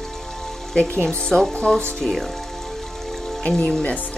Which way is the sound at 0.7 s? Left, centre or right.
Left.